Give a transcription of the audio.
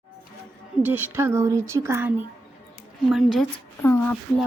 ज्येष्ठा गौरीची कहाणी म्हणजेच आपल्या.